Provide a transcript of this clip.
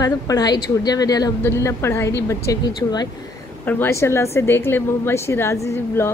तो पढ़ाई छूट जाए। मैंने अल्हम्दुलिल्लाह पढ़ाई नहीं बच्चे की छुड़वाई। और माशाल्लाह से देख ले मोहम्मद शिराज़ी ब्लॉग।